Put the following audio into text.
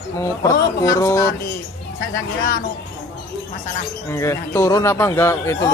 Mau Oh, pengaruh sekali. Saya kira anu masalah Nggih. Turun apa enggak itu?